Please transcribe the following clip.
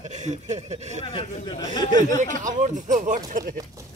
কামড় দিত বটরে।